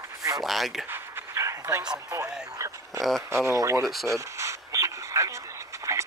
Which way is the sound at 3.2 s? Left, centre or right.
Right.